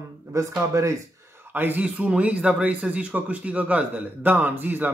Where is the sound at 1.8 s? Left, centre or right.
Right.